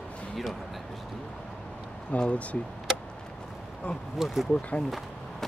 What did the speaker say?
You don't have night vision, do you? Let's see. Oh, look, it worked kind of.